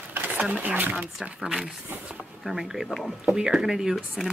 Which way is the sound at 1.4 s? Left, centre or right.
Centre.